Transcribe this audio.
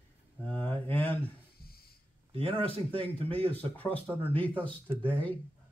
And the interesting thing to me is the crust underneath us today.